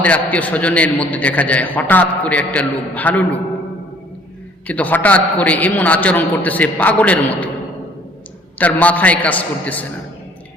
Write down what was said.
আত্মীয় স্বজনের মধ্যে দেখা যায় হঠাৎ করে একটা লোক, ভালো লোক, কিন্তু হঠাৎ করে এমন আচরণ করতেছে পাগলের মতো, তার মাথায় কাজ করতেছে না।